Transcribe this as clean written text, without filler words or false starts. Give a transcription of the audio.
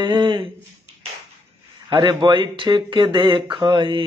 अरे बैठ के देख।